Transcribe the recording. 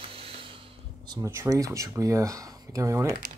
Some of the trees which will be going on it.